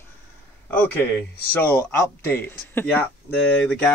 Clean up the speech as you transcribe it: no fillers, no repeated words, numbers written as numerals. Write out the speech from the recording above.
Okay, so update. Yeah, the